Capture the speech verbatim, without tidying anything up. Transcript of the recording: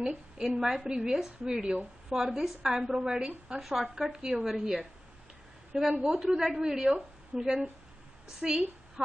In my previous video. For this I am providing a shortcut key over here. You can go through that video, you can see how.